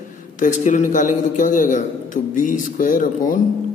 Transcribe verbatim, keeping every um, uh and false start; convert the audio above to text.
तो एक्स की वैल्यू निकालेंगे तो क्या हो जाएगा, तो B square upon.